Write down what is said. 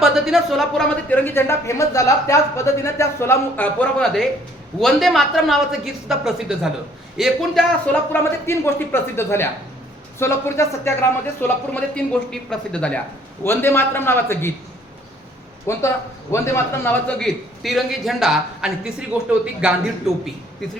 पद्धतीनं सोलापुरामध्ये तिरंगी झेंडा फेमस झाला, त्याच पद्धतीनं त्या सोलापुरामध्ये वंदे मातरम नावाचं गीत सुद्धा प्रसिद्ध झालं. एकूण त्या सोलापुरामध्ये तीन गोष्टी प्रसिद्ध झाल्या. सोलापूरच्या सत्याग्रहामध्ये सोलापूरमध्ये तीन गोष्टी प्रसिद्ध झाल्या. वंदे मातरम नावाचं गीत, कोणतं? वंदे मातरम नावाचं गीत, तिरंगी झेंडा आणि तिसरी गोष्ट होती गांधी टोपी. तिसरी.